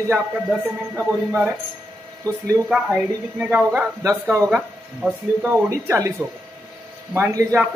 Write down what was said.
लीजिए आपका 10 mm का बोरिंग बार है तो स्लीव का आईडी कितने का होगा? 10 का होगा और स्लीव का ओडी 40 होगा। मान लीजिए आपका।